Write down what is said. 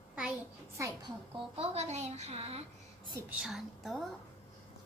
ไปใส่ผงโกโก้กันเลยนะคะ 10 ช้อนโต๊ะ